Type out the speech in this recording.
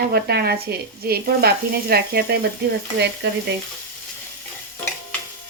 વટાણા છે જે પણ બાફીને જ રાખ્યા હતા, એ બધી વસ્તુ એડ કરી દઈશ.